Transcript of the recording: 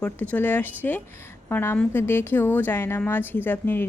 পড়তে চলে আসছে, কারণ আম্মুকে দেখে ও যায় নামাজ হিজাব নিয়ে।